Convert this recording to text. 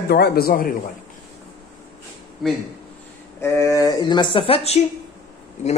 الدعاء بظهر الغيب منه. اللي ما استفادش.